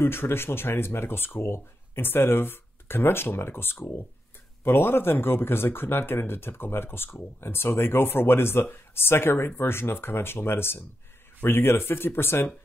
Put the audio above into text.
Traditional Chinese medical school instead of conventional medical school. But a lot of them go because they could not get into typical medical school. And so they go for what is the second-rate version of conventional medicine, where you get a 50%